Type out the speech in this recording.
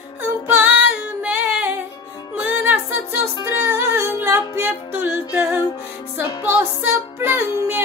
În palme, mâna să ți-o strâng la pieptul tău, să pot să plâng.